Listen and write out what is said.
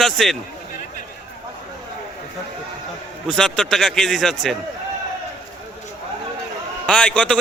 চাচ্ছেন? 75 টাকা কেজি চাচ্ছেন। ভাই কত?